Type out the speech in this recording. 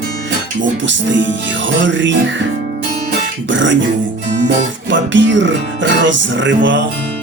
мов пустий горіх, броню, мов папір, розрива.